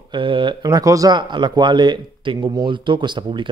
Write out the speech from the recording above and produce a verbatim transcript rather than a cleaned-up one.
Eh, è una cosa alla quale tengo molto questa pubblicazione.